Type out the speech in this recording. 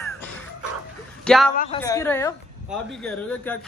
क्या हुआ, हंस क्यों रहे हो? आप भी कह रहे हो क्या?